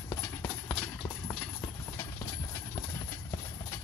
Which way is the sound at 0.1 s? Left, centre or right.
Centre.